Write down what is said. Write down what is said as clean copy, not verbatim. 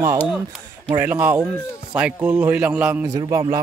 Um, Moreh langa um, Saikul hoi lang lang, Jiribam lang.